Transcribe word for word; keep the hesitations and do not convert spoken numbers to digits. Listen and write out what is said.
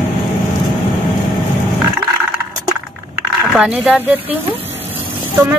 पानी डाल देती हूँ। तो मैं।